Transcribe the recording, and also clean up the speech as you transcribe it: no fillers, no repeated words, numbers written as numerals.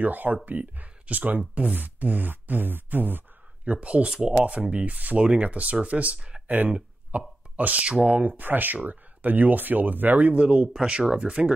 Your heartbeat just going boof, boof, boof, boof. Your pulse will often be floating at the surface, and a strong pressure that you will feel with very little pressure of your finger.